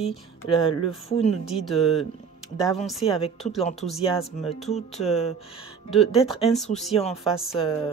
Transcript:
Le fou nous dit d'avancer avec tout l'enthousiasme, d'être insouciant face.